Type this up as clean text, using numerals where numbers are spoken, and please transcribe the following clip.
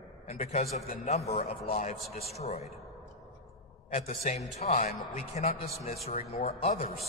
and because of the number of lives destroyed. At the same time, we cannot dismiss or ignore other